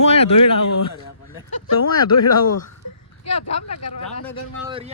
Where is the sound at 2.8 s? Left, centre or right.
Left.